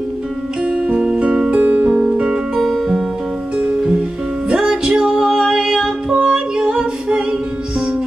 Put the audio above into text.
The joy upon your face.